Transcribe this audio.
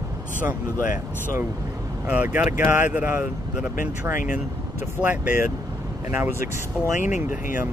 Something to that. So got a guy that I've been training to flatbed, and I was explaining to him.